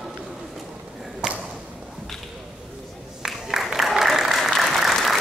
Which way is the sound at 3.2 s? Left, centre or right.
Centre.